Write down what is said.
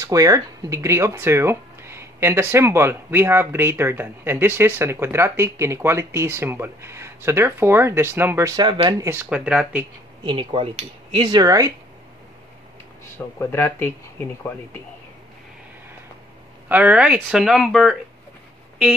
Squared, degree of 2, and the symbol, we have greater than, and this is a quadratic inequality symbol. So therefore, this number 7 is quadratic inequality. Easy, right? So quadratic inequality. Alright, so number